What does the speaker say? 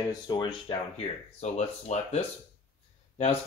Storage down here. So let's select this. Now it's